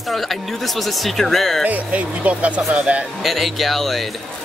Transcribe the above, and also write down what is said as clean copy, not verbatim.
I knew this was a secret rare. Hey, we both got something out of that. And a Gallade.